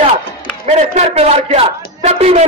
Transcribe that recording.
मेरे सर पे वार किया, तब भी मैं।